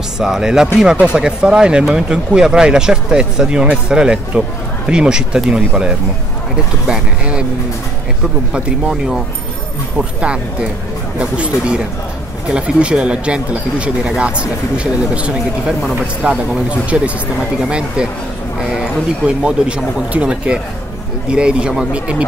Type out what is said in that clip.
Colossale. La prima cosa che farai nel momento in cui avrai la certezza di non essere eletto primo cittadino di Palermo. Hai detto bene, è proprio un patrimonio importante da custodire, perché la fiducia della gente, la fiducia dei ragazzi, la fiducia delle persone che ti fermano per strada, come mi succede sistematicamente, non dico in modo, diciamo, continuo, perché direi, diciamo, e mi